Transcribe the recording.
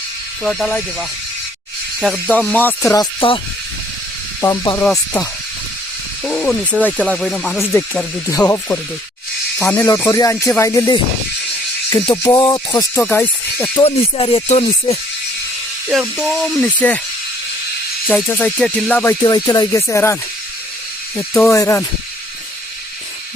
পুরা ঢালাই দিবা। একদম মস্ত রাস্তা, বাম্পার রাস্তা। ও নিচে যাইতে লাগবো না, মানুষ দেখি আর ভিডিও অফ করে দেই। পানি লোড করিয়া আনছি ফাইনালি, কিন্তু বহুত কষ্ট গাইস, এত নিচে আর এত নিচে, একদম নিচে। যাইতে যাইতে টিল্লা বাইতে বাইতে লাগি গেছে হেরান, এত হেরান।